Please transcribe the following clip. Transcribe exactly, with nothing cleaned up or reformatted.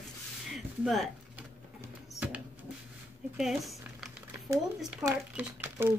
But, so, like this. Fold this part just over.